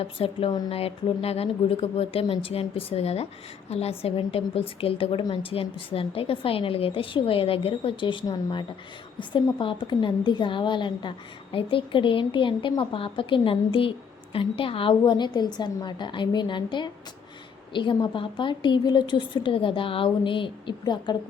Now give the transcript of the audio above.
అప్సెట్లో ఉన్నా ఎట్లున్నా కానీ గుడికి పోతే మంచిగా అనిపిస్తుంది కదా. అలా 7 టెంపుల్స్కి వెళ్తే కూడా మంచిగా అనిపిస్తుంది అంట. ఇక ఫైనల్గా అయితే శివయ్య దగ్గరకు వచ్చేసినాం అనమాట. వస్తే మా పాపకి నంది కావాలంట. అయితే ఇక్కడ ఏంటి అంటే మా పాపకి నంది అంటే ఆవు అనే తెలుసు అనమాట. I mean అంటే ఇక మా పాప టీవీలో చూస్తుంటుంది కదా ఆవుని, ఇప్పుడు అక్కడ.